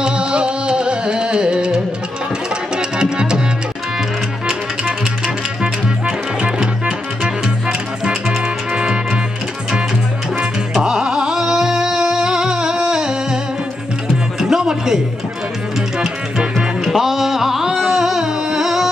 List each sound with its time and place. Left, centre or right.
0.0 s music: right
4.5 s music: centre
10.8 s music: centre
16.0 s music: centre